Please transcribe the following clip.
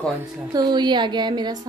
कौन सा? तो ये आ गया है मेरा।